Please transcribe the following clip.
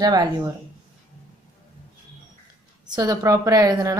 Value வரும். So இதை ப்ராப்பராக எழுதணும்னா.